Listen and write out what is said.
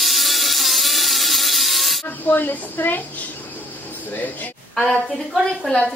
Poi le stretch. Stretch. Allora, ti ricordi quell'altro?